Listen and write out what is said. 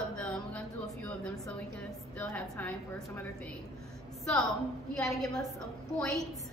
Of them. We're gonna do a few of them so we can still have time for some other things. So you gotta give us a point.